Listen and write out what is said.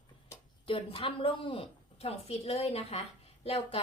จนทำลงช่องฟรีซเลยนะคะ แล้วก็